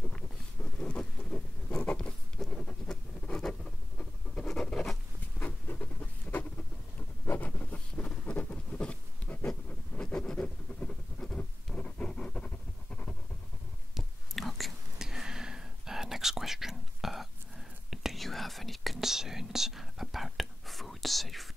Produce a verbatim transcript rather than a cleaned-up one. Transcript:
Okay. Uh, next question. Uh, do you have any concerns about food safety?